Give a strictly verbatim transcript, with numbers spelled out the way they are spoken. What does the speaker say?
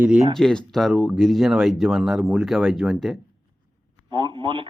మీరు ఏం చేస్తారు? గిరిజన వైద్యం అన్నారు, మూలికా వైద్యం అంటే? మూలిక.